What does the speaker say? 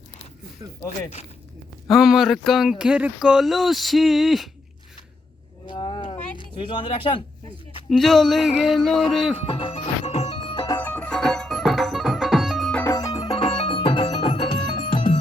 ওকে। আমার কাঙ্ক্ষের কলসি। 3 2 1 অ্যাকশন। জ্বলে গেল রে।